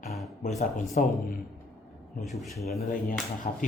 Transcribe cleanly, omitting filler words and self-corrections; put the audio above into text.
บริษัทขนส่ง หน่วยฉุกเฉินอะไรเงี้ยนะครับที่